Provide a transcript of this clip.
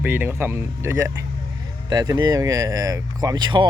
ปีหนึ่งเขาทำเยอะแยะ แต่ทีนี้ความชอบ